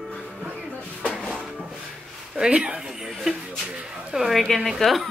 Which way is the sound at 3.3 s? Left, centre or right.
Centre.